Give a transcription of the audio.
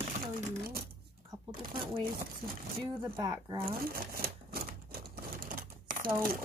Show you a couple different ways to do the background. So